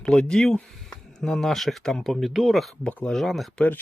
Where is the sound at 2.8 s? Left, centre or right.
Centre.